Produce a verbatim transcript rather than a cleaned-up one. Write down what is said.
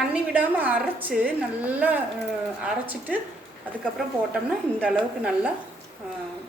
தண்ணி விடாமல் அரைச்சி நல்லா அரைச்சிட்டு அதுக்கப்புறம் போட்டோம்னா இந்த அளவுக்கு நல்லா.